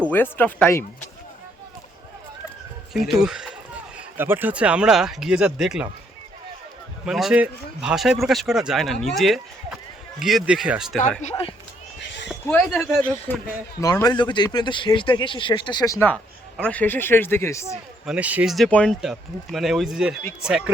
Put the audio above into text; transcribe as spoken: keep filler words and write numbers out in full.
Waste of time. কিন্তু ব্যাপারটা হচ্ছে আমরা গিয়ে যা দেখলাম, মানে সে ভাষায় প্রকাশ করা যায় না, নিজে গিয়ে দেখে আসতে হয়। হয়ে যেত এতক্ষণে। নর্মালি লোকে যেই পর্যন্ত শেষ দেখে সে শেষটা শেষ না, আমরা শেষে শেষ দেখে এসেছি। মানে শেষ যে পয়েন্টটা, মানে ওই যে।